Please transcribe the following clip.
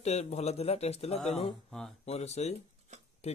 ଭଲ ଥିଲା, ଟେଷ୍ଟ ଥିଲା, ତେଣୁ ମୋ ରୋଷେଇ।